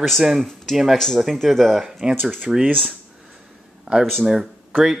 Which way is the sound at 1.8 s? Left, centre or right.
Centre.